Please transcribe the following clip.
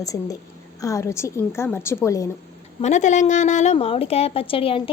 ఆ రుచి ఇంకా మర్చిపోలేను. మన తెలంగాణలో మామిడికాయ పచ్చడి అంటే.